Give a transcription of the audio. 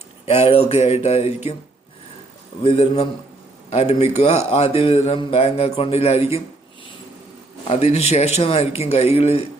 7 ഒക്കെ ആയിട്ടായിരിക്കും വിതരണം ആരംഭിക്കുക. ആദ്യ വിതരണം ബാങ്ക് അക്കൗണ്ടിലായിരിക്കും. അതിനുശേഷമായിരിക്കും കൈകളിൽ.